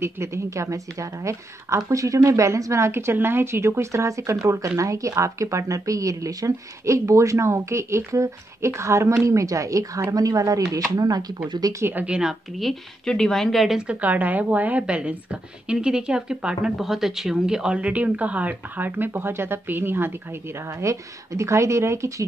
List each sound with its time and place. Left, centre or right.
0.0 s a woman's voice: right
11.4 s speech: right
11.8 s a woman's voice: right
12.2 s a woman's voice: centre
13.7 s speech: centre
20.8 s a woman's voice: right